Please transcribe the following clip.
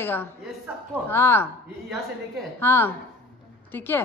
ये सबको? हाँ। ये यहाँ से लेके? हाँ, ठीक है।